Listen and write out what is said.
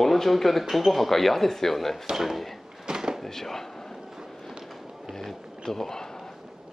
この状況で空港泊は嫌ですよね、普通に。よいしょ。